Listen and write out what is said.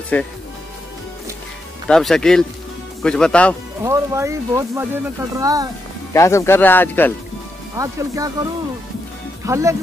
से। तब शकील कुछ बताओ। और भाई बहुत मजे में कट रहा है। क्या सब कर रहा है आजकल? आजकल क्या करूं, ठल्ले।